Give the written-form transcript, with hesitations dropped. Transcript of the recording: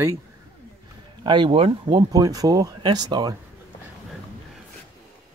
A1 1.4 S-Line.